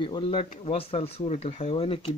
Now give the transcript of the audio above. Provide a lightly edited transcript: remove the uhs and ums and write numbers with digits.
بيقول لك وصل صورة الحيوان الكبير.